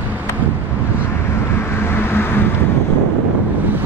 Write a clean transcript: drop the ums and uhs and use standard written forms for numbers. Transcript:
(no speech)